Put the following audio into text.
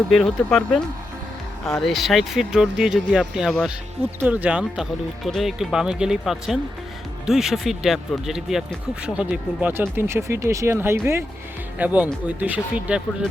বের হতে পারবেন। আর এই 60 ফিট রোড দিয়ে যদি আপনি আবার উত্তরে যান, তাহলে উত্তরে একটু বামে গেলেই পাচ্ছেন 200 ফিট ড্যাপ রোড, যেটি দিয়ে আপনি খুব সহজেই পূর্বাচল 300 fit Asian highway এবং ওই 200 ফিট ড্যাপ রোডের।